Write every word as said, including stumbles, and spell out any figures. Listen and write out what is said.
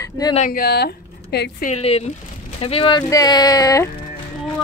Ni nangga Maxilin. Happy birthday.